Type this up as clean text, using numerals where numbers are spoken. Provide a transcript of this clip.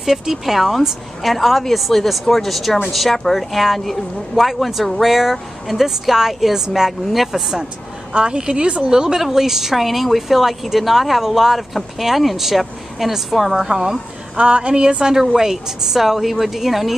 50 pounds, and obviously this gorgeous German Shepherd, and white ones are rare, and this guy is magnificent. He could use a little bit of leash training. We feel like he did not have a lot of companionship in his former home, and he is underweight, so he would, you know, need